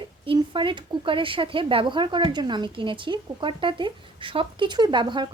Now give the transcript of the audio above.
Infrared কুকারের সাথে ব্যবহার করার জন্য আমি কিনেছি। কুকারটাতে সব কিছুই ব্যবহার।